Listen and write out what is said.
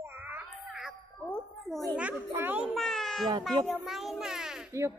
Aku mau mainan. Ya, tiup. Baru mainan. Tiup.